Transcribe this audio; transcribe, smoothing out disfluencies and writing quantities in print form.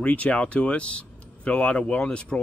Reach out to us, fill out a wellness profile.